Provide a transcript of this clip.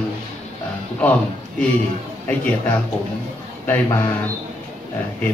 คุณอ้อมที่ให้เกียรติทางผมได้มา เห็น